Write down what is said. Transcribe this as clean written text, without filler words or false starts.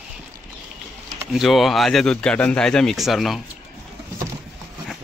જો આજે જ ઉદ્ઘાટન થાય છે મિક્સરનો.